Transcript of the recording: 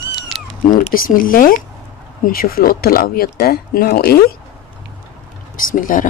نقول بسم الله ونشوف القط الأبيض ده نوعه إيه. بسم الله.